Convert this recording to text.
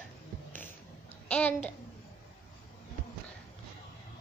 And.